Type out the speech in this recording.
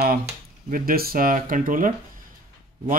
with this controller.